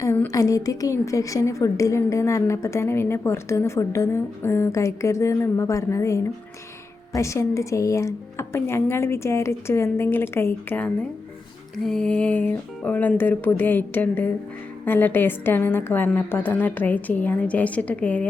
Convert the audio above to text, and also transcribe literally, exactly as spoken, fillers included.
അനിയത്തിക്ക് ഇൻഫെക്ഷൻ ഫുഡിലുണ്ട് എന്ന് പറഞ്ഞപ്പോൾ തന്നെ പിന്നെ പുറത്തുനിന്ന് ഫുഡൊന്നും കഴിക്കരുതെന്ന് ഉമ്മ പറഞ്ഞതേനു. പക്ഷെ എന്ത് ചെയ്യാൻ, അപ്പം ഞങ്ങൾ വിചാരിച്ചു എന്തെങ്കിലും കഴിക്കാമെന്ന്. ഓളെന്തോ ഒരു പുതിയ ഐറ്റം ഉണ്ട്, നല്ല ടേസ്റ്റാണ് എന്നൊക്കെ പറഞ്ഞപ്പോൾ അതൊന്ന് ട്രൈ ചെയ്യാമെന്ന് വിചാരിച്ചിട്ട് കയറി.